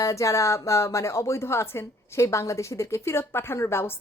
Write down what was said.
যারা মানে অবৈধ আছেন সেই বাংলাদেশিদেরকে ফেরত পাঠানোর ব্যবস্থা।